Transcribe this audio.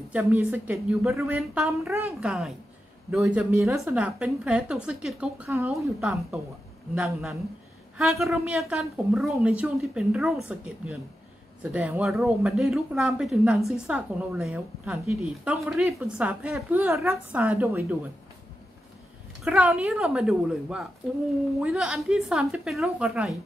จะมีสะเก็ดอยู่บริเวณตามร่างกาย โดยจะมีลักษณะเป็นแผลตกสะเก็ดขาวๆอยู่ตามตัว ดังนั้น หากเรามีอาการผมร่วงในช่วงที่เป็นโรคสะเก็ดเงิน แสดงว่าโรคมันได้ลุกลามไปถึงหนังศีรษะของเราแล้ว ทางที่ดีต้องรีบปรึกษาแพทย์เพื่อรักษาโดยด่วน คราวนี้เรามาดูเลยว่าโอ้ยแล้วอันที่สามจะเป็นโรคอะไร